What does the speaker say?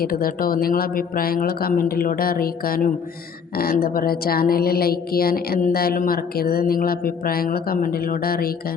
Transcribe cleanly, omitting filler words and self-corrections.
കേട്ടോ. നിങ്ങളെ അഭിപ്രായങ്ങൾ കമൻറ്റിലൂടെ അറിയിക്കാനും എന്താ പറയുക, ചാനൽ ലൈക്ക് ചെയ്യാൻ എന്തായാലും മറക്കരുത്. നിങ്ങളെ അഭിപ്രായങ്ങൾ കമൻറ്റിലൂടെ അറിയിക്കാൻ.